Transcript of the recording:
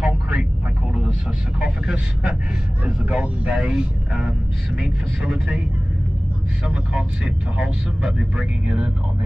Concrete, I call it a sarcophagus, is the Golden Bay cement facility. Similar concept to Holcim, but they're bringing it in on